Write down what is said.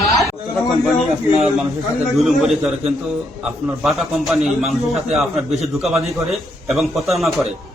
Company আপনার মানুষের সাথে দুই নম্বরই করে, কিন্তু আপনার বাটা কোম্পানি মানুষের সাথে আপনার বেশি ধোঁকাবাজি করে এবং প্রতারণা করে।